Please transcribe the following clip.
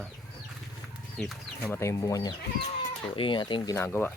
Namatay yung bunga niya. So ayun yung ating ginagawa.